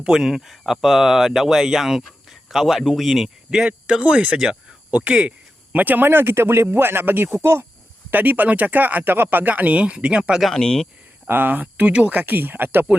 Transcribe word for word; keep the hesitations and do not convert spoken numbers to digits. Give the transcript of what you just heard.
Pun apa dawai yang kawat duri ni. Dia terus saja. Okey. Macam mana kita boleh buat nak bagi kukuh? Tadi Pak Long cakap antara pagar ni dengan pagar ni uh, tujuh kaki ataupun.